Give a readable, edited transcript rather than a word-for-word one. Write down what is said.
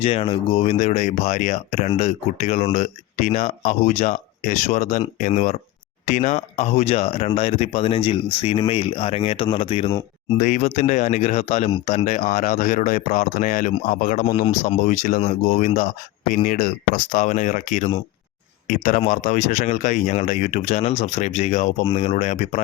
അഹൂജയാണ് ഗോവിന്ദയുടെ ഭാര്യ. രണ്ട് കുട്ടികളുണ്ട്. ടിന അഹൂജ, യശ്വർദ്ധൻ എന്നിവർ. ടിന അഹൂജ 2015-ൽ സിനിമയിൽ അരങ്ങേറ്റം നടത്തിയിരുന്നു. ദൈവത്തിന്റെ അനുഗ്രഹത്താലും തന്റെ ആരാധകരുടെ പ്രാർത്ഥനയാലും അപകടമൊന്നും സംഭവിച്ചില്ലെന്ന് ഗോവിന്ദ പിന്നീട് പ്രസ്താവന ഇറക്കിയിരുന്നു. ഇത്തരം വാർത്താവിശേഷങ്ങൾക്കായി ഞങ്ങളുടെ YouTube channel subscribe ചെയ്യുക. ഒപ്പം നിങ്ങളുടെ അഭിപ്രായം.